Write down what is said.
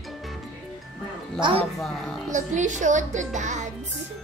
Lava. Let me show it to Dad.